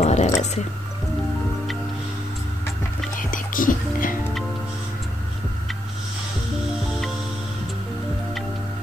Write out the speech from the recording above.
आ रहा है वैसे। ये देखिए।